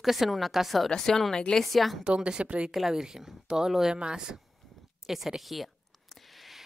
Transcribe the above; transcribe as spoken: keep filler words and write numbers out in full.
En una casa de oración, una iglesia donde se predique la Virgen. Todo lo demás es herejía.